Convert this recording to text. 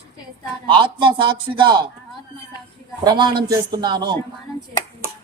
ఆత్మసాక్షిగా ప్రమాణం చేస్తున్నాను.